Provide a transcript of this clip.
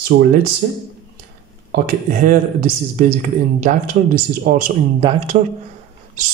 So let's see. Okay, here this is basically inductor, this is also inductor.